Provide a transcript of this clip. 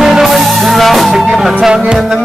Been way too long to get my tongue in the